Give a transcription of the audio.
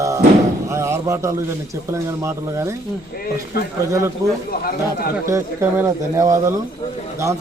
ఆ ఆర్భాటాలు ఇక నేను చెప్పలేను కానీ మాటలు, కానీ ఫస్ట్ ప్రజలకు నా ప్రత్యేకమైన ధన్యవాదాలు. దాంతో.